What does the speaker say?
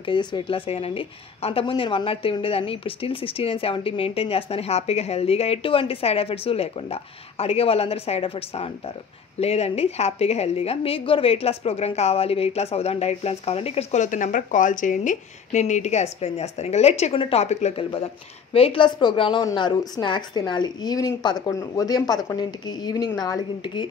Kgs weight loss అయ్యానండి. అంతకుముందు నేను 103 ఉండేదాన్ని. ఇప్పుడు స్టిల్ 69, 70 మెయింటైన్ చేస్తాను హ్యాపీగా, హెల్దీగా, ఎటువంటి సైడ్ ఎఫెక్ట్స్ లేకుండా. అడిగే వాళ్ళందరూ సైడ్ ఎఫెక్ట్స్ అంటారు, లేదండి, హ్యాపీగా హెల్దీగా. మీకు కూడా weight loss programme కావాలి, వెయిట్ లాస్ అవుదాం, డైట్ ప్లాన్స్ కావాలంటే ఇక్కడ స్కూల్ అవుతున్న నెంబర్కి కాల్ చేయండి, నేను నీట్గా ఎక్స్ప్లెయిన్ చేస్తాను. ఇంకా లేట్ చేయకుండా టాపిక్లోకి వెళ్ళిపోదాం. వెయిట్ లాస్ ప్రోగ్రాంలో ఉన్నారు, స్నాక్స్ తినాలి. ఈవినింగ్ 11, ఉదయం 11ంటికి, ఈవినింగ్ 4ంటికి.